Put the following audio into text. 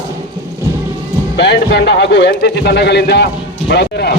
Band ತಂಡ ಹಾಗೂ NCC ತಂಡಗಳಿಂದ ಬಳಗರ.